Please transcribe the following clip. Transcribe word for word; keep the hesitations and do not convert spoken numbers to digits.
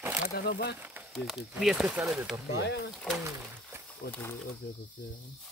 ¿Cuántas son, va? Diez quetzales de tortilla. Vaya, con... Ocho, ocho tortillas.